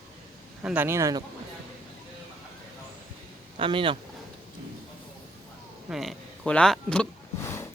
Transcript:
หันทางนี้หน่อยลูก อันนี้น้อง แหมโคละ